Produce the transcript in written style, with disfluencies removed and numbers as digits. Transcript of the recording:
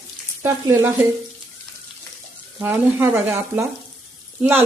टाकलेला आहे. आणि हा बघा आपला लाल.